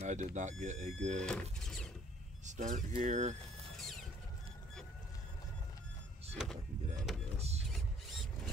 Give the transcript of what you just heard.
I did not get a good start here. Let's see if I can get out of this.